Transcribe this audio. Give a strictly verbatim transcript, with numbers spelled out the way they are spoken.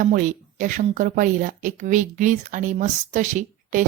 त्यामुळे या शंकरपाळीला एक वेगळीच आणि मस्त अशी टेस्ट.